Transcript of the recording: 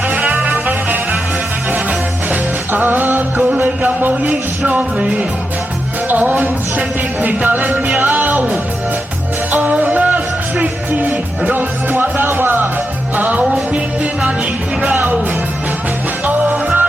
A kolega mojej żony, on przepiękny talent miał. Ona skrzypki rozkładała, a on pięknie na nich grał. Ona